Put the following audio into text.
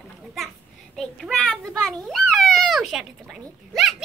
Thus, they grabbed the bunny. No! Shouted the bunny. Let